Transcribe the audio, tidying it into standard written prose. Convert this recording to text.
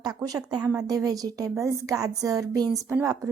टाकू शकता ह्यामध्ये व्हेजिटेबल्स, गाजर, बीन्स पण वापरू.